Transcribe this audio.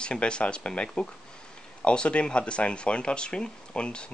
Bisschen besser als beim MacBook. Außerdem hat es einen vollen Touchscreen und